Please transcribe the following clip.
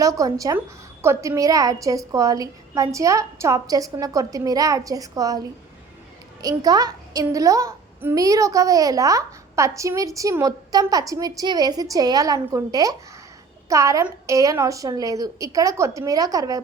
కొంచెం కొత్తిమీర యాడ్ చేసుకోవాలి. మంచిగా చాప్ చేసుకున్న కొత్తిమీర యాడ్ చేసుకోవాలి. ఇంకా ఇందులో మీరు ఒకవేళ పచ్చిమిర్చి మొత్తం పచ్చిమిర్చి వేసి చేయాలనుకుంటే కారం వేయనవసరం లేదు. ఇక్కడ కొత్తిమీర.